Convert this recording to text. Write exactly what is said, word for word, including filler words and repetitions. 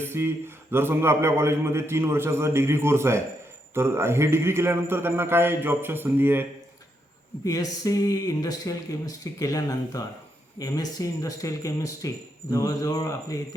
C जर समजा आपल्या कॉलेजमध्ये तीन वर्षाचा डिग्री कोर्स आहे, तर हे डिग्री केल्यानंतर त्यांना काय जॉबच्या संधी आहेत? B S C industrial chemistry केल्यानंतर M S C industrial chemistry जवळजवळ आपल्या इथे.